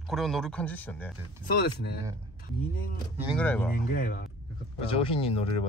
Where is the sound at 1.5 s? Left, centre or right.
Left.